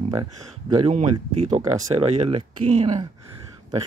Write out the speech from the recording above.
Yo haría un huertito casero ahí en la esquina.